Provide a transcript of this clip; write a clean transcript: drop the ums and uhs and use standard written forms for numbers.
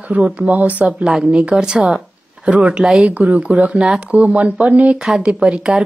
Wrote महोत्सव लाग्ने गर्छ। रोटलाई गुरु गोरखनाथको मनपर्ने खाद्य परिकार।